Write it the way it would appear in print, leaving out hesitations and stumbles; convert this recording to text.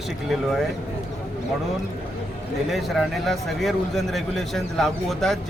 शिकलेलो आहे, म्हणून निलेश राणेला सगळे rules and regulation लागू होतात.